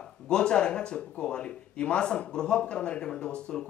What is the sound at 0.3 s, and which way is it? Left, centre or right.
Speech, centre.